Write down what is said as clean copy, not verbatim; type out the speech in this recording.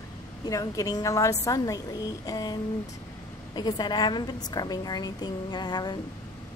You know, getting a lot of sun lately, and like I said, I haven't been scrubbing or anything, and I haven't.